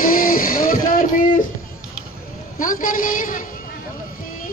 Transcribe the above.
नमस्कार मिस। नमस्कार मिस।